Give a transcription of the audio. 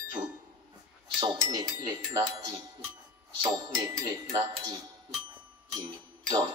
Vous sont nés les mardis. Sont nés les mardis. Ding dong.